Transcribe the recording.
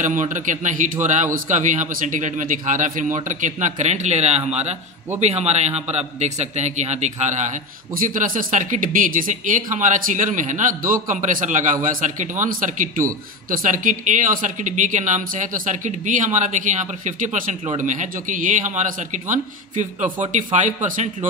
Motor कितना heat हो रहा है उसका भी यहाँ पर सेंटीग्रेड में दिखा रहा है। फिर मोटर कितना करंट ले रहा है हमारा, वो भी हमारा यहाँ पर आप देख सकते हैं कि यहाँ दिखा रहा है। उसी तरह से सर्किट बी, जैसे एक हमारा चिलर में है ना दो कंप्रेसर लगा हुआ है, सर्किट 1 सर्किट 2, तो सर्किट ए और सर्किट बी के नाम से है। तो सर्किट बी हमारा देखिए यहाँ पर 50% लोड में है, जो कि ये हमारा सर्किट 1 45% लोड।